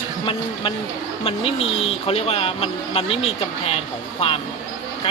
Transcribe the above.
มันไม่มีเขาเรียกว่ามันไม่มีกำแพงของความ